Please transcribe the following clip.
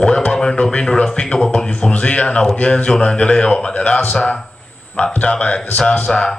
Uwepo wa miundombinu rafiki kwa kujifunzia na ujenzi unaoendelea wa madarasa, maktaba ya kisasa.